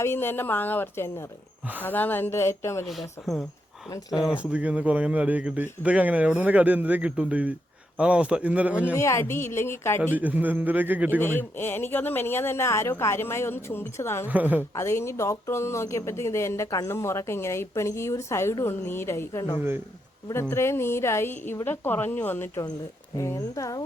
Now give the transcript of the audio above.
നിന്ന് തന്നെ മാങ്ങ പറിച്ച് തന്നെ എറിഞ്ഞു. അതാണ് എന്റെ ഏറ്റവും വലിയ രസം. മനസ്സിലായോ? ആസ്വദിക്കുന്ന കുരങ്ങനെ അടിയെ കിട്ടി. ഇതൊക്കെ അങ്ങനെ എവിടെ നിന്നൊക്കെ അടി എന്തിനൊക്കെ കിട്ടും ഡെയിലി. അതാണ് അവസ്ഥ. ഇന്നലെ ഒന്നീ അടി, ഇല്ലെങ്കിൽ കടി. അടി എന്തിനൊക്കെ കിട്ടിക്കൊണ്ട്. എനിക്കൊന്ന് മെനിങ്ങാൻ തന്നെ ആരോ കാര്യമായി ഒന്ന് ചുംബിച്ചതാണ്. അത് കഴിഞ്ഞ് ഡോക്ടർ ഒന്ന് നോക്കിയപ്പോഴത്തേക്ക് ഇത് എന്റെ കണ്ണും മുറൊക്കെ ഇങ്ങനെ. ഇപ്പൊ എനിക്ക് ഈ ഒരു സൈഡും ഉണ്ട് നീരായി, കണ്ടോ? ഇവിടെ ഇത്രയും നീരായി, ഇവിടെ കുറഞ്ഞു വന്നിട്ടുണ്ട്. എന്താവും?